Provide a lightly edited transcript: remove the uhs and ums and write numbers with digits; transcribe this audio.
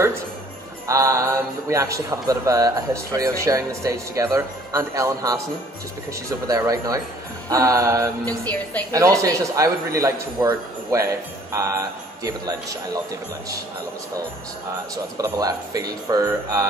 We actually have a bit of a history of sharing the stage together, and Ellen Hassan, just because she's over there right now. No, seriously. In all seriousness, I would really like to work with David Lynch. I love David Lynch. I love his films. So it's a bit of a left field for